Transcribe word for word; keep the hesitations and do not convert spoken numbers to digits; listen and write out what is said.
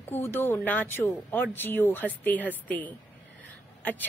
कूदो, नाचो और जियो हंसते हंसते। अच्छा।